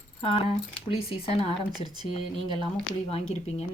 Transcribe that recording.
புளி சீசன் ஆரம்பிச்சிருச்சு. நீங்கள் எல்லாமும் புளி வாங்கியிருப்பீங்கன்னு.